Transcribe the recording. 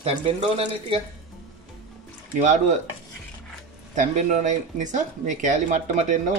තැම්බෙන්න ඕනනේ ටික. නිවාඩුව තැම්බෙන්න ඕන නිසා මේ කෑලි මට්ටමට එන්න.